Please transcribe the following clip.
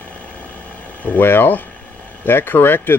Well, that corrected